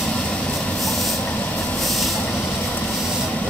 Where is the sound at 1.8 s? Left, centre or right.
Centre.